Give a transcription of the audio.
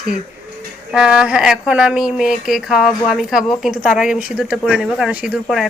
এখন আমি মেয়েকে খাওয়াবো, আমি খাবো, কিন্তু তার আগে আমি সিঁদুরটা পরে নেবো, কারণ সিঁদুর পরা।